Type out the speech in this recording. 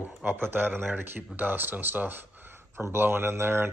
I'll put that in there to keep the dust and stuff from blowing in there.